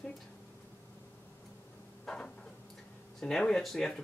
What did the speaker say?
Perfect. So now we actually have to